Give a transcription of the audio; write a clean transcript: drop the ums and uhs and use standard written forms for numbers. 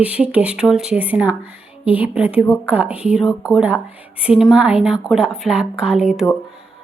Rishi guest role చేసిన ఏ ప్రతి ఒక్క హీరో కూడా సినిమా అయినా కూడా ఫ్లాప్ కాలేదు.